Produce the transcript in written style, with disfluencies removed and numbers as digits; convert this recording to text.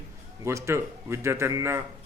गोष्ट विद्यार्थ्यांना.